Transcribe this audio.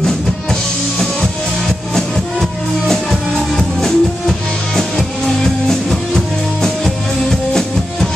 (no speech)